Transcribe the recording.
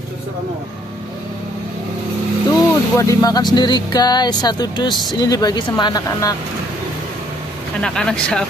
Tuh buat dimakan sendiri guys, satu dus ini dibagi sama anak-anak. Anak-anak siapa?